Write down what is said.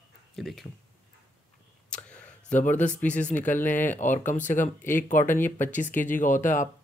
ये देखिए ज़बरदस्त पीसेस निकलने हैं और कम से कम एक कॉटन ये 25 kg का होता है। आप।